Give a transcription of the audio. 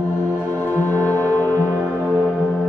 (no speech)